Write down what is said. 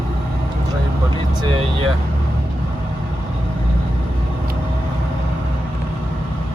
Вже і поліція є.